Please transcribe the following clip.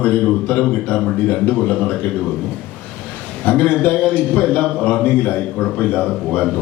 നിലയിൽ ഉത്തരവ് കിട്ടാൻ വേണ്ടി 2 കൊല്ലം നടക്കേണ്ടി വന്നു. അങ്ങനെ എന്തായാലും ഇപ്പം എല്ലാം റണ്ണിങ്ങിലായി, കുഴപ്പമില്ലാതെ പോകാൻ.